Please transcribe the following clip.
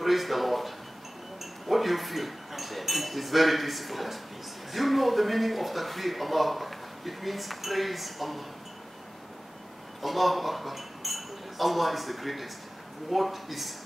Praise the Lord. What do you feel? It's very peaceful. Do you know the meaning of Takbir, Allahu Akbar? It means praise Allah. Allahu Akbar. Allah is the greatest. What is